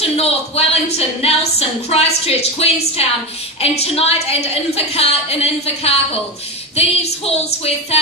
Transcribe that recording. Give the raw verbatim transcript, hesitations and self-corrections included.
North, Wellington, Nelson, Christchurch, Queenstown, and tonight and Invercar- in Invercargill. These halls where